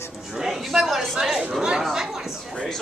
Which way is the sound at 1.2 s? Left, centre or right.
Centre.